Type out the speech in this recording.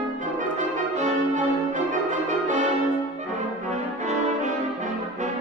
(no speech)